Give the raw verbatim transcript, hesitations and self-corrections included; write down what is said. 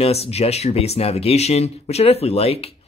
Us gesture-based navigation, which I definitely like.